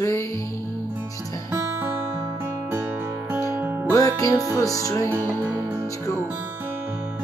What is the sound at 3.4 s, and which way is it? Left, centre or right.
Music, right.